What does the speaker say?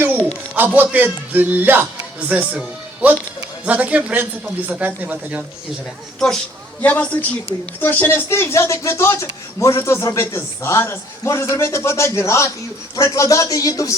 Або ти для ЗСУ. От за таким принципом лісапетний батальйон і живе. Тож, я вас очікую. Хто ще не встиг взяти квиточок, може то зробити зараз, може зробити фотографію, прикладати її до.